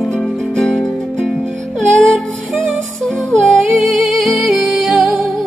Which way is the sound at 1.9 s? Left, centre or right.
Centre.